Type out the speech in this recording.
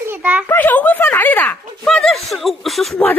把小乌龟放哪里的？放在是我的。